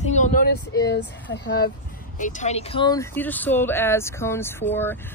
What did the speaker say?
Thing you'll notice is I have a tiny cone. These are sold as cones for